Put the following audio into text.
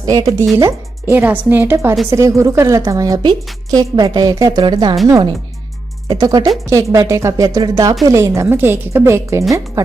දීලා ඒ රස්නයට පරිසරය හුරු කරලා තමයි අපි කේක් බැටර් එක ඇතුළට දාන්න ඕනේ. එතකොට කේක් බැටර් එක අපි ඇතුළට දාපු වෙලේ ඉඳන්ම කේක් එක බේක් වෙන්න.